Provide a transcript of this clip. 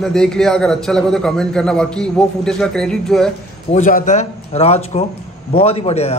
देख लिया, अगर अच्छा लगा तो कमेंट करना। बाकी वो फुटेज का क्रेडिट जो है वो जाता है राज को, बहुत ही बढ़िया है।